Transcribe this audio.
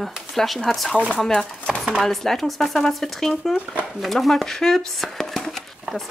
Flaschen hat. Zu Hause haben wir normales Leitungswasser, was wir trinken. Und dann nochmal Chips. Das